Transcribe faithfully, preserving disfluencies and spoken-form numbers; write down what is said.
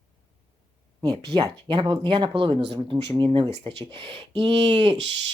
Ні, п'ять. Я, напол- я наполовину зроблю, тому що мені не вистачить. І ще.